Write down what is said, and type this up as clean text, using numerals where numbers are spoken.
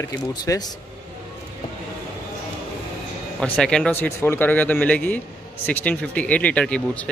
की boot space. और second row seats fold करोगे तो मिलेगी 1658 लीटर की बूट स्पेस।